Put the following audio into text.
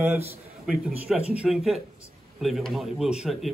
Curves. We can stretch and shrink it. Believe it or not, it will shrink. It